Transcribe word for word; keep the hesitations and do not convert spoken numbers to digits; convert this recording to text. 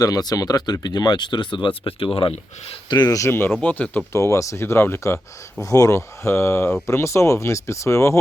На цьому тракторі піднімає чотириста двадцять п'ять кілограмів. Три режими роботи, тобто у вас гідравліка вгору е, примусово, вниз під свою вагу.